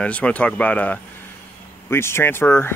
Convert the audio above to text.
I just want to talk about bleach transfer.